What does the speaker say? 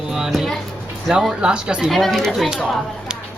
นี้ แล้วลัชกับสีม่วงพี่ได้จั่วอีกสอง